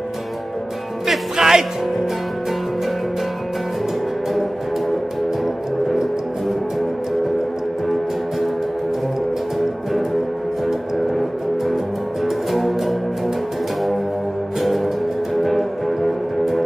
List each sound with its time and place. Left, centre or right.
1.3 s music: centre
10.7 s music: centre
15.4 s music: centre